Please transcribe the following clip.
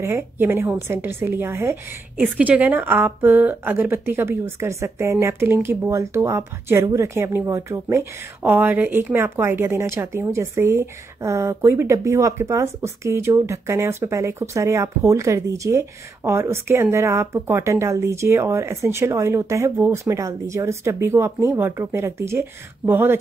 है, ये मैंने होम सेंटर से लिया है। इसकी जगह ना आप अगरबत्ती का भी यूज़ कर सकते हैं। नेप्थलीन की बॉल तो आप ज़रूर रखें अपनी वार्डरोब में। और एक मैं आपको आइडिया देना चाहती हूँ, जैसे कोई भी डब्बी हो आपके पास, उसकी जो ढक्कन है उसमें पहले खूब सारे आप होल कर दीजिए और उसके अंदर आप कॉटन डाल दीजिए और एसेंशियल ऑयल होता है वो उसमें डाल दीजिए और उस डब्बी को अपनी वार्डरोब में रख दीजिए। बहुत।